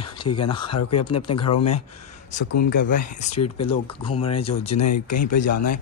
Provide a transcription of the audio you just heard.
ठीक है ना। हर कोई अपने अपने घरों में सुकून कर रहा है, स्ट्रीट पे लोग घूम रहे हैं जो जिन्हें कहीं पे जाना है।